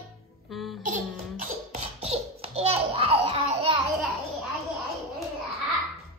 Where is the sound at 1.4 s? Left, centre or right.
Centre.